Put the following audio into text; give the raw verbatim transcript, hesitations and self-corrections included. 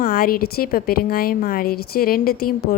ஆறிடுச்சு. இப்போ பெருங்காயம் ஆறிடுச்சு. ரெண்டுத்தையும் போட்டு.